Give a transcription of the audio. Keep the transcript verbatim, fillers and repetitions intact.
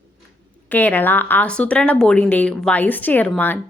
കേരള ആസൂത്രണ ബോർഡിന്റെ vice chairman.